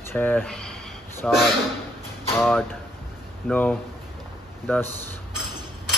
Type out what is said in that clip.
6 7 8 9 10।